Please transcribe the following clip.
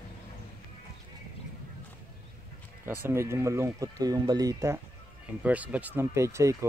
Kaso medyo malungkot to yung balita. Yung first batch ng pechay ko,